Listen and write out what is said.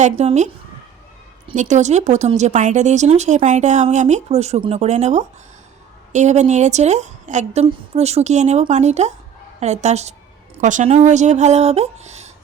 একদম আমি দেখতে পাচ্ছি প্রথম যে পানিটা দিয়েছিলাম সেই পানিটা আমি পুরো শুকনো করে নেব। এইভাবে নেড়ে চেড়ে একদম পুরো শুকিয়ে নেব পানিটা, আর তার কষানো হয়ে যাবে ভালোভাবে।